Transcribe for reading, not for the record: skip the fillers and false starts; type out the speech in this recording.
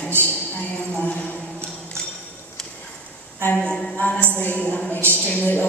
I'm honestly, I'm extremely